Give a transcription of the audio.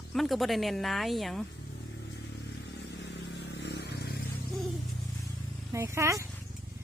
มันก็บ่ได้แน่นหนาอีหยัง ไหนคะ